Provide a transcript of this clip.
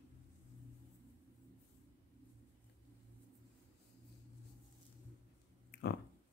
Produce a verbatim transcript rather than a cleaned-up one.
Ó.